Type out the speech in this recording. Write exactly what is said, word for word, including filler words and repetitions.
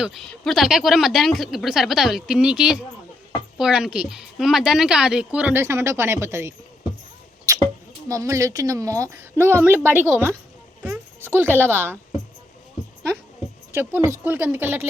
ఇప్పుడు తలకాయ కూర మధ్యాహ్నం ఇప్పుడు సరిపోతుంది వాళ్ళకి తిన్నీకి పోవడానికి. ఇంకా మధ్యాహ్నానికి అది కూర వండేసినామంటే పని అయిపోతుంది. మమ్మల్ని వచ్చిందమ్మో. నువ్వు మమ్మల్ని బడికి పోమా? స్కూల్కి వెళ్ళవా? ఆ? చెప్పు, నువ్వు స్కూల్కి ఎందుకు వెళ్ళట్లేదు?